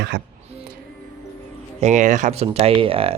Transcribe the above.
นะครับ ยังไงนะครับสนใจ